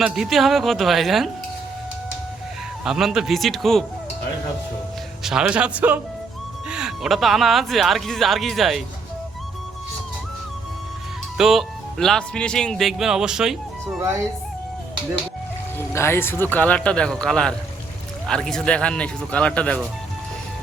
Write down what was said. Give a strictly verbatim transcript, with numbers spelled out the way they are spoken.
না দিতে হবে কত ভাইজান? আপনার তো ভিজিট খুব। সাড়ে সাতশো। সাড়ে সাতশো? ওটা তো আনা আছে, আর কিছু আর কি চাই? তো লাস্ট ফিনিশিং দেখবেন অবশ্যই। So guys, guys, শুধু কালারটা দেখো, কালার, আর কিছু দেখার নেই, শুধু কালারটা দেখো।